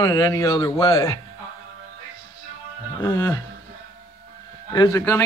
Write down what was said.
It any other way. Is it gonna